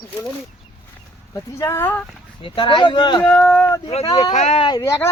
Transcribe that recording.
ભત્રીજા. ખેતર આવ્યું. પેલો દેખાય. રેગડા.